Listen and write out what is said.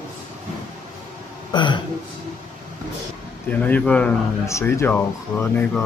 点了一份水饺和那个。